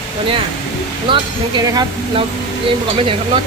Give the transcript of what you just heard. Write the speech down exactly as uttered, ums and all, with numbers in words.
ตัวเนี้ยน็อตสังเกตนะครับ เราเองประกอบไม่เสร็จครับน็อต